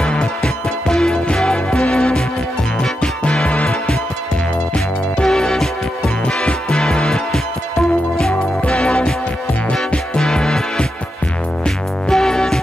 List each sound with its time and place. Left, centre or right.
0.1 s music: centre
8.6 s music: centre